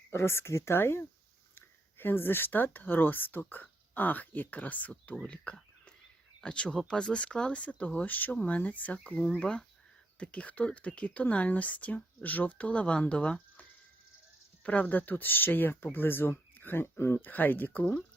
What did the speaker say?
Розквітає Хензештадт Росток. Ах, і красотулька. А чого пазли склалися? Того, що в мене ця клумба в такій тональності, жовто-лавандова. Правда, тут ще є поблизу Хайді Клум.